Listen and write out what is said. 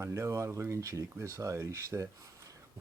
Leonardo Vinci'lik vesaire işte.